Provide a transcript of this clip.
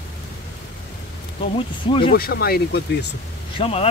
Estão muito sujas. Eu vou chamar ele enquanto isso. Chama lá.